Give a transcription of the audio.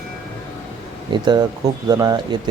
इथं खूप जण येते.